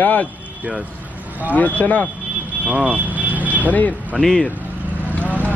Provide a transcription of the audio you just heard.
प्याज, प्याज, ये चना, हाँ, पनीर, पनीर।